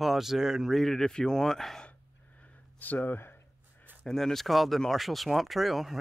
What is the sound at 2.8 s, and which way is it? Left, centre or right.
Speech, left.